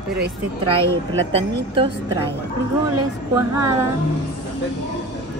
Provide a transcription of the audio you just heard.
Pero este trae platanitos, trae frijoles, cuajada.